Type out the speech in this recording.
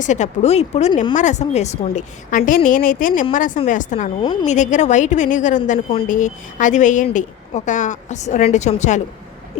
చేసేటప్పుడు ఇప్పుడు నిమ్మరసం వేసుకోండి. అంటే నేనైతే నిమ్మరసం వేస్తున్నాను. మీ దగ్గర వైట్ వెనిగర్ ఉందనుకోండి, అది వేయండి ఒక 2 చెంచాలు.